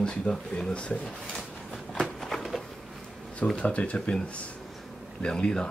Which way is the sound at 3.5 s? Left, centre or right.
Left.